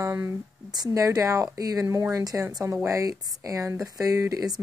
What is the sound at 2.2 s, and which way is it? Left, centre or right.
A woman's voice, right.